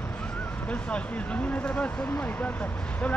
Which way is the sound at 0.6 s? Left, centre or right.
Centre.